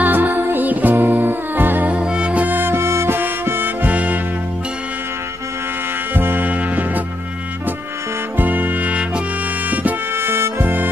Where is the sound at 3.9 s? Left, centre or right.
Right.